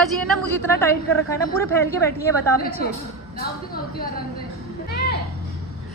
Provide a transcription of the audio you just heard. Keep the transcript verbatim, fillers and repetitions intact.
जी ने ना मुझे इतना टाइट कर रखा है ना, पूरे फैल के बैठी है, बता पीछे।